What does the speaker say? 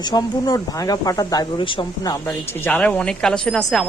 সম্পূর্ণ ভাঙা ফাটা দায়বরিক সম্পূর্ণ আমরা নিচ্ছি। যারা অনেক কালেকশন আছে।